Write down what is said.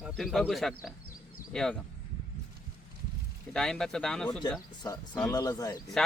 तुम्ही बघू शकता, हे बघा, हे डाळिंबाचा दाणा सुद्धा सालालाच आहे ते.